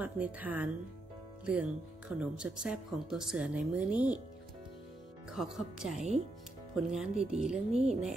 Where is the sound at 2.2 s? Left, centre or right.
Centre.